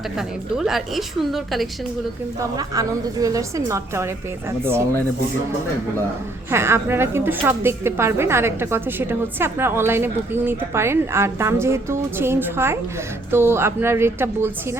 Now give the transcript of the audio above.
কানের দুল। আর এই সুন্দর কালেকশনগুলো কিন্তু আমরা আনন্দ জুয়েলার্সের নর্থ টাওয়ারে পেয়ে যাচ্ছি। আমাদের অনলাইনে বুকিং করলে এগুলা। হ্যাঁ, আপনারা কিন্তু সব দেখতে পারবেন। আর একটা কথা, সেটা হচ্ছে আপনারা অনলাইনে বুকিং নিতে পারেন। আর দাম যেহেতু চেঞ্জ হয়, তো আপনার রেটটা বলছি না।